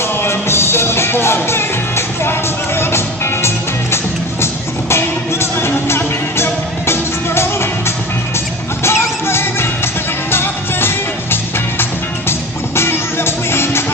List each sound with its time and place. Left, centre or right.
0.2 s music: left
8.8 s music: left